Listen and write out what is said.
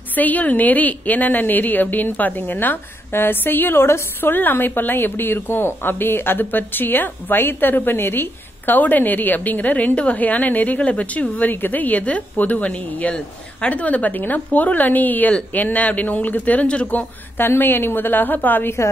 செய்யுள் நெறி என்னென்ன நெறி அப்படின்னு பாத்தீங்கன்னா, செய்யுளோட சொல் அமைப்பெல்லாம் எப்படி இருக்கும் அப்படி அது பற்றிய வைத்தருப நெறி, கௌட நெறி அப்படிங்கிற ரெண்டு வகையான நெறிகளை பற்றி விவரிக்குது எது? பொதுவணியியல். அடுத்து வந்து பாத்தீங்கன்னா பொருள் அணியியல் என்ன அப்படின்னு உங்களுக்கு தெரிஞ்சிருக்கும். தன்மை அணி முதலாக பாவிக